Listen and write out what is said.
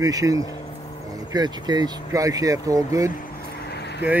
Transmission, transfer case, drive shaft, all good. Okay.